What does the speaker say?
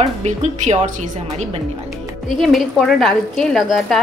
और बिल्कुल प्योर चीज़ हमारी बनने वाली है। देखिए मिल्क पाउडर डाल के लगातार।